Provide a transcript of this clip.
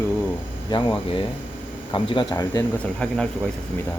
양호하게 감지가 잘 되는 것을 확인할 수가 있었습니다.